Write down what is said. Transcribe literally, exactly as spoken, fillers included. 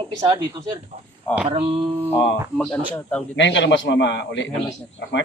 Umpisa dito, sir. Oh. Parang Oh. mag ano siya tawag dito. Ngayon ka lang ba sumama uli ng Ngayon lang, sir. Rockmart?